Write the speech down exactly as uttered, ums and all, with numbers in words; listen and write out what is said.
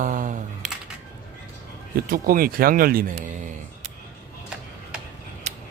이 뚜껑이 그냥 열리네.